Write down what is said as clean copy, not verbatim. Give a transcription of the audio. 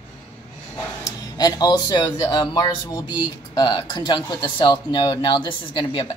And also, the Mars will be conjunct with the South Node. Now, this is going to be